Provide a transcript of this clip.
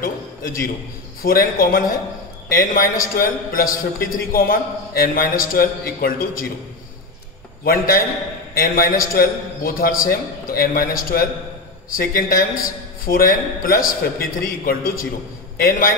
To 0. 4n common है, n minus 12 plus 53 common, n minus 12 equal to 0. One time n minus 12 both are same, तो n minus 12, second times 4n plus 53 equal to 0. N minus